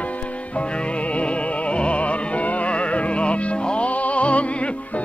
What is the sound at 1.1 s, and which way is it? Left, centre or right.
Music, left.